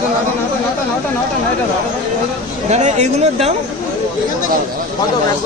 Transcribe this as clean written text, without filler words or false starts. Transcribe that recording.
দাদা এগুলোর দাম?